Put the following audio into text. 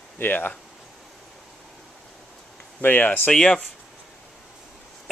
Yeah. But yeah, so you have.